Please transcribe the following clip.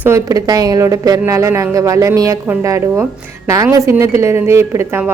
So இப்படி தான் எங்களோட பெருநாளை நாங்கள் வளமையாக கொண்டாடுவோம். நாங்கள் சின்னத்துலேருந்தே இப்படி தான்.